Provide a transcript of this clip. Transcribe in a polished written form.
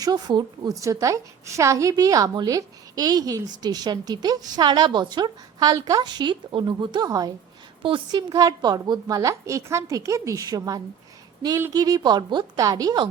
Foot উচ্চতায় সাহেবি আমলের এই হিল স্টেশনটিতে সারা বছর হালকা শীত অনুভূত হয়। পশ্চিমঘাট পর্বতমালা এখান থেকে দৃশ্যমান। নীলগিরি পর্বত তারই।